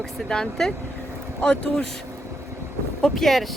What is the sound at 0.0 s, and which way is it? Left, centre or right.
Speech, centre.